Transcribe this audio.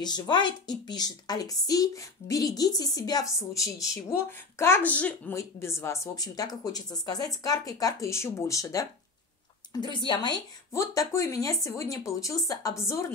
Переживает и пишет: Алексей, берегите себя в случае чего, как же мы без вас. В общем, так и хочется сказать, каркай, каркай еще больше, да? Друзья мои, вот такой у меня сегодня получился обзор.